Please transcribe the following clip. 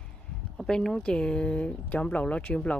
Ob peb hnub ces cov nplaum los tsis nplaum.